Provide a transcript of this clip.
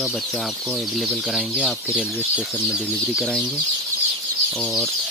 बच्चा आपको अवेलेबल कराएंगे, आपके रेलवे स्टेशन में डिलीवरी कराएंगे। और।